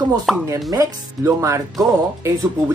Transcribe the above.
Como Cinemex lo marcó en su publicación.